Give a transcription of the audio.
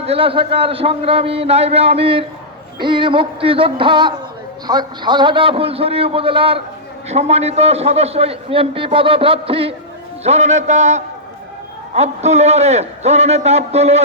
জেলা শাখার সংগ্রামী নাইবে আমির, বীর মুক্তিযোদ্ধা, সাঘাটা ফুলছড়ি উপজেলার সম্মানিত সদস্য এমপি পদপ্রার্থী জননেতা আব্দুল ওয়ারেস, জননেতা আব্দুল।